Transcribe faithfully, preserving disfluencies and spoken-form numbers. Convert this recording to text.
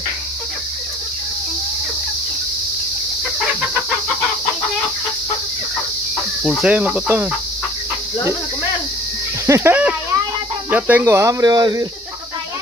Pulsé en la patoja. ¿Lo vamos a comer? Ya tengo hambre, va a decir.